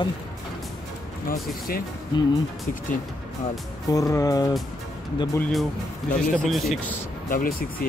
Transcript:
No, 16? 16. All. For W, this is W6. W6.